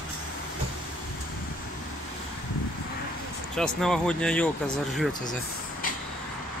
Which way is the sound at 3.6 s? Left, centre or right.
Centre.